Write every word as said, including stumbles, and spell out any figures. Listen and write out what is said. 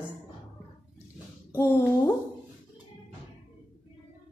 قو.